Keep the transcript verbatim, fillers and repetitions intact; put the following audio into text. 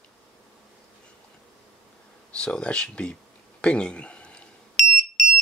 So that should be pinging.